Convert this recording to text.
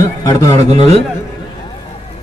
അടുത്ത് നടക്കുന്നത്.